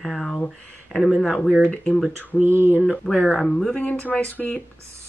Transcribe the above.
Now, and I'm in that weird in-between where I'm moving into my suite.